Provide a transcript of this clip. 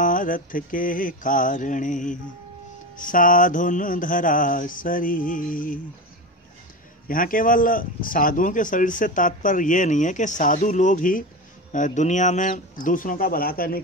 परमार्थ के कारणे साधुन धरा शरीर। यहाँ केवल साधुओं के शरीर से तात्पर्य ये नहीं है कि साधु लोग ही दुनिया में दूसरों का भला करने।